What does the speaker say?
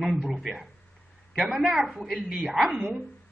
ننظروا فيها. كما نعرفوا اللي عمه.